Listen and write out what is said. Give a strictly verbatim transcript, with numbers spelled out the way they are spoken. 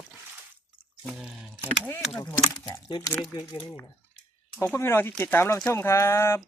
อ่าครับ เฮ้ยมาดูจ้ะ อยู่อยู่อยู่อยู่นี่นะ ขอบคุณพี่น้องที่ติดตามรับชมครับ